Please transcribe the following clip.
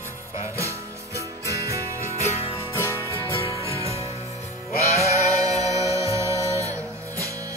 Fight. Why?